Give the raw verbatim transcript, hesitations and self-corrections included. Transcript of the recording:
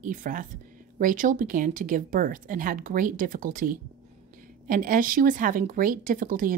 Ephrath, Rachel began to give birth and had great difficulty. And as she was having great difficulty in